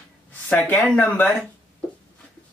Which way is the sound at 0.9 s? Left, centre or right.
Left.